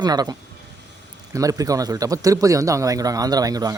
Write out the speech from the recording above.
நடக்கும். இந்த மாதிரி பிரிக்க வேணாம்னு சொல்லிட்டு அப்போ திருப்பதி வந்து அவங்க வாங்கிடுவாங்க, ஆந்திரா வாங்கிடுவாங்க.